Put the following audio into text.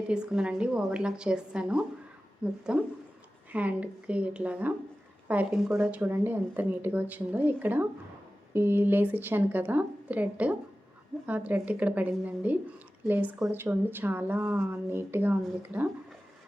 తీసుకున్నానండి. ఓవర్లాక్ చేస్తాను మొత్తం హ్యాండ్కి ఇట్లాగా. పైపింగ్ కూడా చూడండి ఎంత నీట్గా వచ్చిందో. ఇక్కడ ఈ లేస్ ఇచ్చాను కదా థ్రెడ్, ఆ థ్రెడ్ ఇక్కడ పడిందండి. లేస్ కూడా చూడండి చాలా నీట్గా ఉంది ఇక్కడ.